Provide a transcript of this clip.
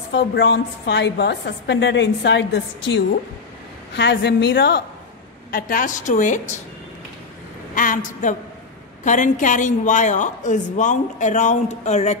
Phosphobronze fiber suspended inside this tube has a mirror attached to it, and the current carrying wire is wound around a